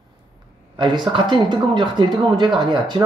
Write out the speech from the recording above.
알겠어? 같은 1등급 문제, 같은 1등급 문제가 아니야. 지난